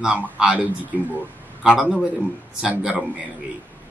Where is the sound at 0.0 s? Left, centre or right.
Centre.